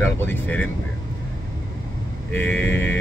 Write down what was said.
Algo diferente.